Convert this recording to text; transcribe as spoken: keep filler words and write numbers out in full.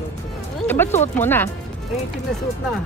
Eh, ba't suot mo na? Eh, pinasuot na.